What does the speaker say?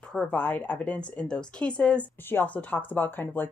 provide evidence in those cases. She also talks about kind of like